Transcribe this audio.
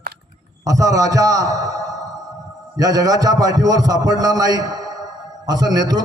असा राजा या जगाच्या पाठीवर सापडणार नाही, असं नेतृत्व.